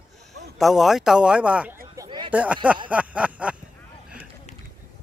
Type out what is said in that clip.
ទៅហើយទៅហើយបាទ។